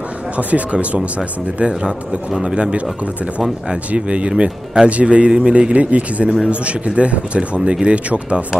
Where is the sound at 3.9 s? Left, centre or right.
Right.